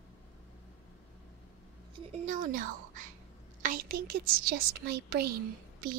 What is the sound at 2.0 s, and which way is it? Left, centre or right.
A woman's voice, right.